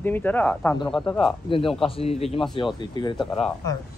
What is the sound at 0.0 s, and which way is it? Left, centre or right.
A man's voice, centre.